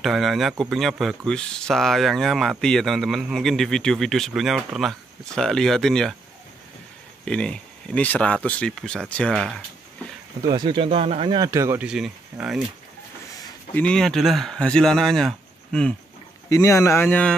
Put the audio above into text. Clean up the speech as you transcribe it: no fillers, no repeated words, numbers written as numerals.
Dananya kupingnya bagus, sayangnya mati ya teman-teman. Mungkin di video-video sebelumnya pernah saya lihatin ya. Ini 100.000 saja. Untuk hasil contoh anaknya ada kok di sini. Nah, ini adalah hasil anaknya. Ini anaknya.